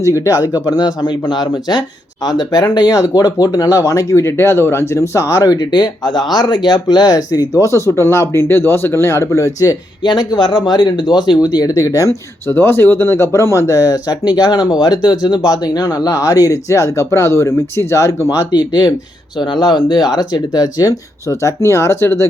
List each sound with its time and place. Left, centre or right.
0.0 s speech: left
5.7 s speech: left
10.0 s speech: left
18.5 s speech: left
19.4 s speech: left
19.6 s speech: left